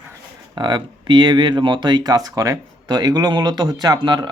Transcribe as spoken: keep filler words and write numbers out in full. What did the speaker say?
পিএবির মতোই কাজ করে। তো এগুলো মূলত হচ্ছে আপনার।